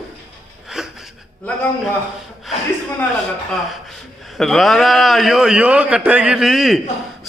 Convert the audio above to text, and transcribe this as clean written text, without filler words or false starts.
लगाऊंगा, इसमें ना लगाता। ना, ना, ना, यो कटेगी नहीं।